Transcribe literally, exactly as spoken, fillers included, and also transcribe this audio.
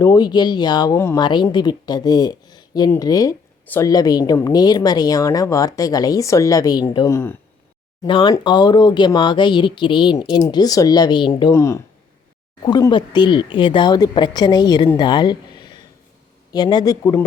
நோய்கள் யாவும் மறைந்து விட்டது என்று சொல்ல வேண்டும். நேர்மறையான வார்த்தைகளை சொல்ல வேண்டும். நான் ஆரோக்கியமாக இருக்கிறேன் என்று சொல்ல வேண்டும். குடும்பத்தில் ஏதாவது பிரச்சனை இருந்தால் எனது குடும்ப.